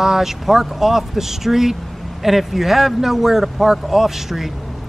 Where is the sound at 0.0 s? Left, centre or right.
Centre.